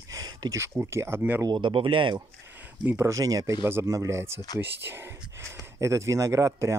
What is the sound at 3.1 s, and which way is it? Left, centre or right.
Speech, right.